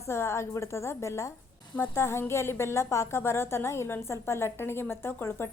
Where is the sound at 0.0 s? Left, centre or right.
Left.